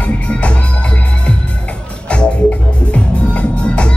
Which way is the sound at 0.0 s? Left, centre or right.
Left.